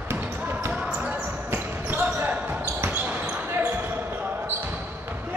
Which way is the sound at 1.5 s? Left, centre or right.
Right.